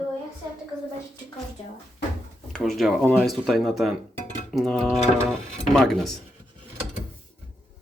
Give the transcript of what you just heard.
Ja chciałam tylko zobaczyć, czy kosz działa. Kosz działa. Ona jest tutaj na ten, na magnes.